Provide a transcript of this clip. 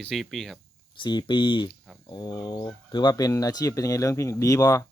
4 ปีครับ 4 ปี ครับ โอ้ถือว่าเป็นอาชีพเป็นยังไงเรื่องพี่ดีบ่?